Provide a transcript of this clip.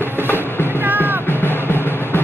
Good job.